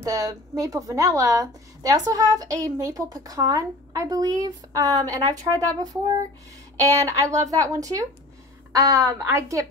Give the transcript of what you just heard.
The maple vanilla. They also have a maple pecan, I believe, and I've tried that before, and I love that one too. I get